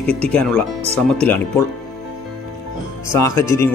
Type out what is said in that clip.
എത്തിക്കാനുള്ള ശ്രമത്തിലാണിപ്പോൾ. സാഹചര്യങ്ങൾ.